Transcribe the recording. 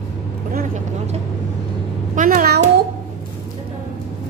Udah rek nyokot naon sih? Mana lauk?